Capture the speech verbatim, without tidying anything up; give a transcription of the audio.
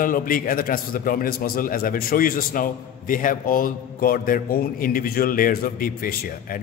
Oblique and the transverse abdominis muscle, as I will show you just now, they have all got their own individual layers of deep fascia. And